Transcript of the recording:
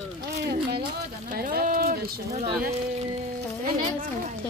Phải lo.